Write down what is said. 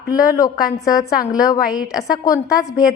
आपलं लोकांचं चांगलं वाईट असा कोणताच भेद.